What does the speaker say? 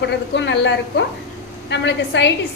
சாப்பிட்றதுக்கும் நல்லாயிருக்கும். நம்மளுக்கு சைடிஷ்.